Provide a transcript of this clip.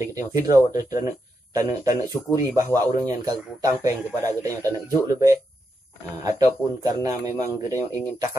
Geutanyoe sidroe taneuk syukuri bahwa ureuëng nyan ka geupeu-utang péng keupada geutanyoe, taneuk jok leubeh. Ha, ataupun karena memang geutanyoe ingin